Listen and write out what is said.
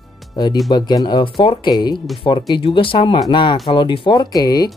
Di bagian 4K, di 4K juga sama. Nah, kalau di 4K